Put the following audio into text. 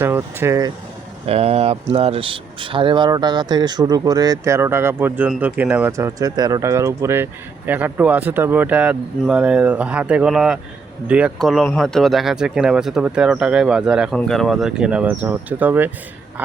হচ্ছে আপনার 12.5 টাকা থেকে শুরু করে 13 টাকা পর্যন্ত কেনা বেচা হচ্ছে। 13 টাকার উপরে এক আধটু আছে, তবে ওটা মানে হাতে গোনা দুই এক কলম হয়তো বা দেখা যাচ্ছে কেনা বেচা, তবে 13 টাকায় বাজার এখনকার বাজার কেনা বেচা হচ্ছে। তবে।